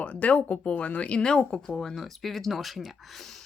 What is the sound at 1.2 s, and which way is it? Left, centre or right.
Speech, centre.